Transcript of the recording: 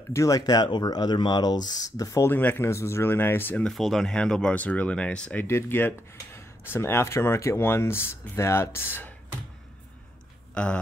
I do like that over other models. The folding mechanism is really nice, and the fold-down handlebars are really nice. I did get some aftermarket ones that